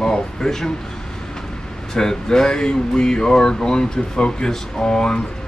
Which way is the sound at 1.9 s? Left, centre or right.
Centre.